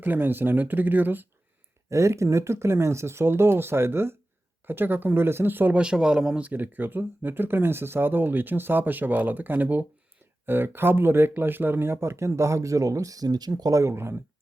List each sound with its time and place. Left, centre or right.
0.0 s speech: right
1.9 s speech: right
5.7 s speech: centre
6.5 s speech: right
13.9 s speech: right